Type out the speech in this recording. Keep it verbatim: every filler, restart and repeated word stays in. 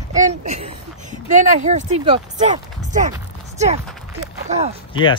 And then I hear Steve go, Steph, Steph, Steph, get off. Yeah.